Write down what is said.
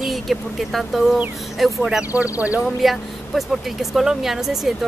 Que por qué tanto euforia por Colombia, pues porque el que es colombiano se siente